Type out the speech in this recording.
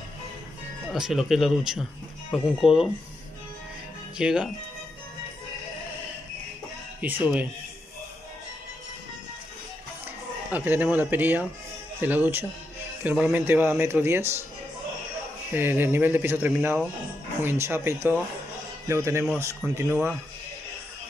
Hacia lo que es la ducha. Con un codo llega y sube. Aquí tenemos la perilla de la ducha, que normalmente va a 1,10 m del nivel de piso terminado, con enchape y todo. Luego tenemos, continúa.